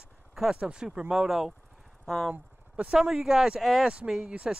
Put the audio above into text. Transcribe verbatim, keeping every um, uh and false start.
Custom Supermoto. Um, but some of you guys asked me, you said,